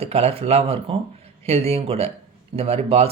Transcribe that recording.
கலர்ஃபுல்லாகவும் இருக்கும், ஹெல்த்தியும் கூட. இந்த மாதிரி பால்ஸ்.